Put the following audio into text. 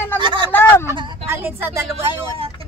Namin alam. Alin sa dalawa yun?